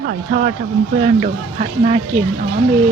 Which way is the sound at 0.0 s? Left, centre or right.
Right.